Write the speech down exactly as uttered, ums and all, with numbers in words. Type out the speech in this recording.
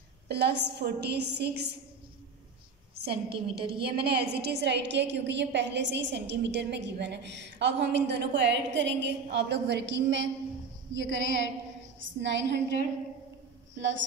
plus forty six centimetre. ये मैंने as it is right किया क्योंकि ये पहले से ही सेंटीमीटर में गिवन है। अब हम इन दोनों को ऐड करेंगे। आप लोग वर्किंग में ये करें add, nine hundred plus.